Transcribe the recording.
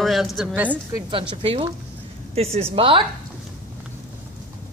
Around to the best good bunch of people. This is Mark.